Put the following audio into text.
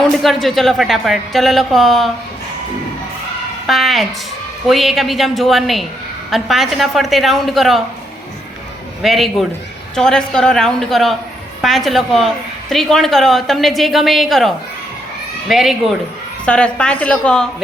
Round કરજો. ચલો ફટાફટ, ચલો લખો 5. કોઈ એકાબીજામાં જોવાનું નહીં અને 5ના ફરતે રાઉન્ડ કરો. Very good. ચોરસ કરો, રાઉન્ડ કરો, 5 લખો, ત્રિકોણ કરો, તમને જે ગમે એ કરો. વેરી ગુડ, સરસ. 5 લખો.